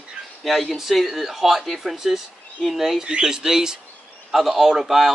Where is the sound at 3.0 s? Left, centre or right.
Centre.